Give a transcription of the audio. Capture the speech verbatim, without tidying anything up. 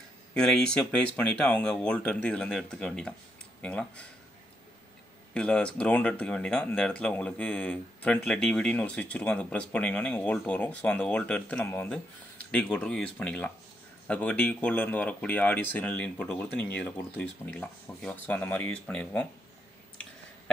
இதில் ஈஸியாக ப்ளேஸ் பண்ணிவிட்டு அவங்க வோல்ட் வந்து இதுலேருந்து எடுத்துக்க வேண்டியதான். ஓகேங்களா? இதில் கிரவுண்ட் எடுத்துக்க வேண்டியதான். இந்த இடத்துல உங்களுக்கு ஃப்ரண்ட்டில் டிவிடின்னு ஒரு சுவிட்ச் இருக்கும், அதை ப்ரெஸ் பண்ணிங்கன்னா நீங்கள் வோல்ட் வரும். ஸோ அந்த வோல்ட் எடுத்து நம்ம வந்து டீகோடருக்கு யூஸ் பண்ணிக்கலாம். அது போக டீகோட்லேருந்து வரக்கூடிய ஆடியோ சிக்னல் இன்புட்டை கொடுத்து நீங்கள் இதில் கொடுத்து யூஸ் பண்ணிக்கலாம். ஓகேவா? ஸோ அந்த மாதிரி யூஸ் பண்ணியிருக்கோம்.